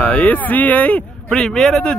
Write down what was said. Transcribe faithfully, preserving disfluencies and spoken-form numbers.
Aí sim, hein? Primeira do